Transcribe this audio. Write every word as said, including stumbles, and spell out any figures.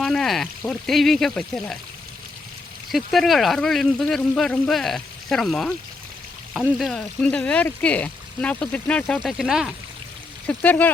ஒரு தெய்வீக பச்சிலை. சித்தர்கள் அருள் என்பது ரொம்ப ரொம்ப சிரமம். அந்த இந்த வேருக்கு நாற்பத்தெட்டு நாள் சாப்பிட்டாச்சுன்னா சித்தர்கள்.